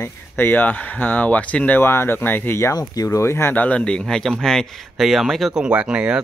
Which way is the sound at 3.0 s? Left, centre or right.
Left.